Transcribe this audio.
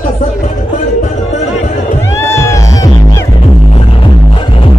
(no speech)